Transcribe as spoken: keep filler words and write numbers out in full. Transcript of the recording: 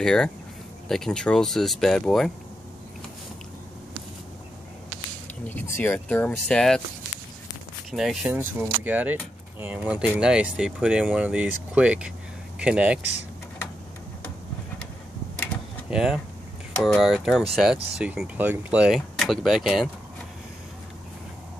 Here that controls this bad boy. And you can see our thermostat connections where we got it. And one thing nice, they put in one of these quick connects. Yeah, for our thermostats, so you can plug and play, plug it back in.